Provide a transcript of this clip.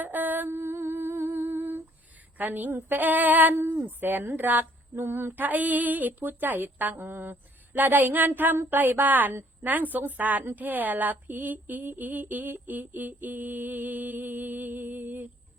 ง คะนิ่งแฟนแสนรักหนุ่มไทยผู้ใจตั้ง และได้งานทำใกล้บ้าน นางสงสารแท้ละพี่